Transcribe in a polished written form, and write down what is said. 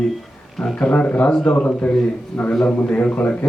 ಕರ್ನಾಟಕ ರಾಜ್ಯದವರು ಅಂತೇಳಿ ನಾವೆಲ್ಲರ ಮುಂದೆ ಹೇಳ್ಕೊಳ್ಳೋಕ್ಕೆ.